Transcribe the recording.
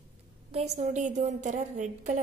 Guys ನೋಡಿ, ಇದು ಒಂಥರ ರೆಡ್ ಕಲರ್.